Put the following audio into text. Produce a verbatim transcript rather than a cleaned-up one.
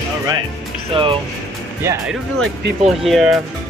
All right, so yeah, I do feel like people here.